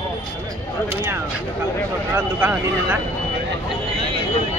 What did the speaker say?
ᱫᱩᱠᱟᱱ ᱦᱟᱹᱴᱤᱧ ᱞᱮᱱᱟ᱾